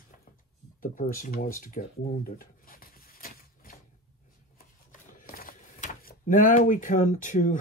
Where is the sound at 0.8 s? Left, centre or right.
Left.